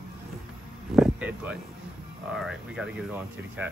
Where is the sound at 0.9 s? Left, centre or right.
Centre.